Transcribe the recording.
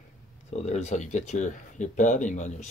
So there's how you get your padding on your